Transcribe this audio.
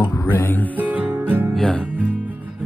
Ring. Yeah.